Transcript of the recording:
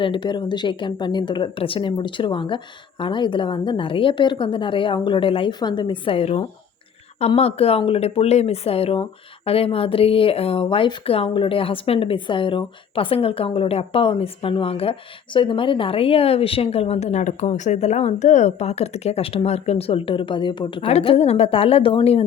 ரெண்டு பேரும் வந்து ஷேக் ஹேண்ட் பண்ணி இந்த பிரச்சனையை முடிச்சிருவாங்க. ஆனால் இதில் வந்து நிறைய பேருக்கு வந்து நிறைய அவங்களுடைய லைஃப் வந்து மிஸ் ஆயிரும். அம்மாவுக்கு அவங்களுடைய பிள்ளைய மிஸ் ஆயிரும். அதே மாதிரி ஒய்ஃப்க்கு அவங்களுடைய ஹஸ்பண்ட் மிஸ் ஆயிரும். பசங்களுக்கு அவங்களுடைய அப்பாவை மிஸ் பண்ணுவாங்க. ஸோ இந்த மாதிரி நிறைய விஷயங்கள் வந்து நடக்கும். ஸோ இதெல்லாம் வந்து பார்க்குறதுக்கே கஷ்டமாக இருக்குதுன்னு சொல்லிட்டு ஒரு பதிவு போட்டிருக்காங்க. அடுத்தது நம்ம தலை தோனி.